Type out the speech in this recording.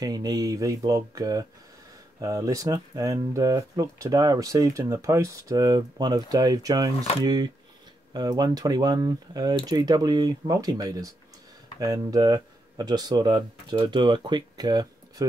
Keen EEVblog listener, and look, today I received in the post one of Dave Jones' new 121 GW multimeters, and I just thought I'd do a quick first